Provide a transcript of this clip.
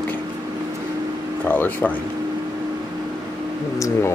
Okay. Collar's fine.